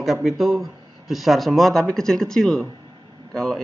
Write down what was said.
Cap itu besar semua tapi kecil-kecil. Kalau